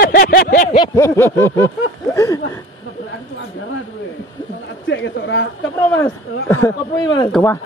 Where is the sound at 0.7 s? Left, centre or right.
Centre.